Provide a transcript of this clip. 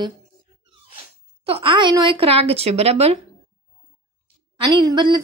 તો આ એનો એક રાગ છે, બરાબર? આની બદલે.